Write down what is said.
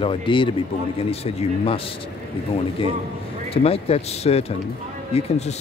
Idea to be born again. He said you must be born again. To make that certain, you can just